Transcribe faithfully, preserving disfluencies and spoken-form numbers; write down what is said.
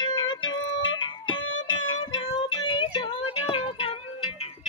Bao thao mấy cho nó khăm.